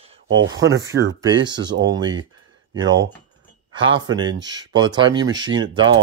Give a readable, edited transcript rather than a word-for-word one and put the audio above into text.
Well, what if your base is only, you know, half an inch? By the time you machine it down,